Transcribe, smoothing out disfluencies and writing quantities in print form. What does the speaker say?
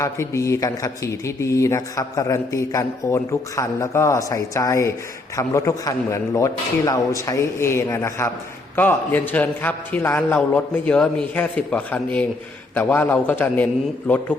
าพที่ดีการขับขี่ที่ดีนะครับ การันตีการโอนทุกคัน แล้วก็ใส่ใจทำรถทุกคันเหมือนรถที่เราใช้เองอะนะครับ ก็เรียนเชิญครับที่ร้านเรารถไม่เยอะมีแค่10กว่าคันเอง แต่ว่าเราก็จะเน้นรถทุก